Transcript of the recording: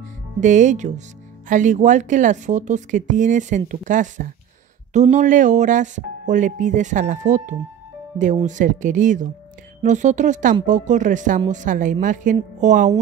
de ellos, al igual que las fotos que tienes en tu casa. Tú no le oras o le pides a la foto de un ser querido. Nosotros tampoco rezamos a la imagen o a